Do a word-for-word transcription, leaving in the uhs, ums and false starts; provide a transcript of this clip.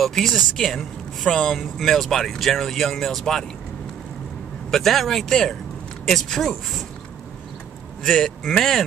A piece of skin from male's body, generally young male's body. But that right there is proof that man